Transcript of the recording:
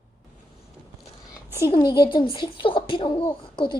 지금 이게 좀 색소가 필요한 것 같거든요.